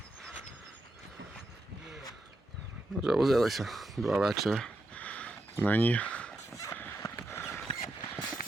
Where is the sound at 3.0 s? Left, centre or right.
Centre.